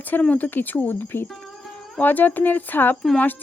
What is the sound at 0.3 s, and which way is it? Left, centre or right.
Speech, left.